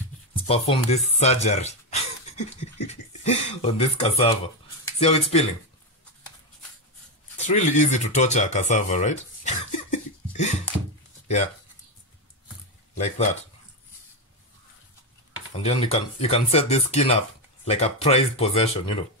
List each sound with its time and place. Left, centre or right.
0.3 s speech: centre
7.3 s speech: centre
12.9 s speech: centre
15.5 s speech: centre